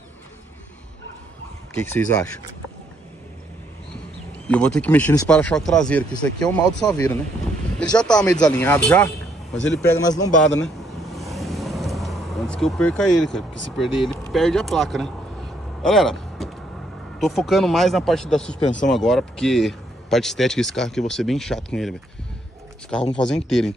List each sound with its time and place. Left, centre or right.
1.8 s speech: centre
4.5 s speech: centre
9.6 s speech: left
10.2 s speech: centre
11.1 s vehicle: centre
13.7 s speech: centre
23.1 s speech: centre